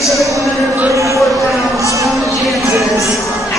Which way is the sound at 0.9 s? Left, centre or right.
Right.